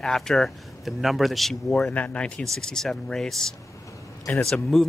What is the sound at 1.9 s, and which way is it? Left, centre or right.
Speech, centre.